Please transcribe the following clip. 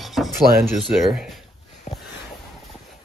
flanges there.